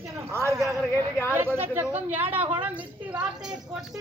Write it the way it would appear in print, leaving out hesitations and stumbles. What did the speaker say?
ஆறு கேக்குற கேள்விக்கு யாரு பதில்? எக்கச்சக்கம் ஏடா கோணம் மிட்டி வார்த்தையை கொட்டி.